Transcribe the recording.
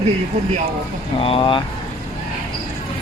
อยู่คนเดียว อ๋อ